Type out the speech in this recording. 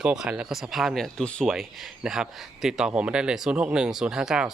โก้คันแล้วก็สภาพเนี่ยดูสวยนะครับ ติดต่อผมมาได้เลย 061 059